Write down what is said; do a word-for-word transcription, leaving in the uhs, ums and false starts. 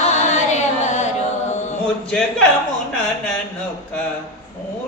వారెవరు? ముజ్జగమున నన్నొక.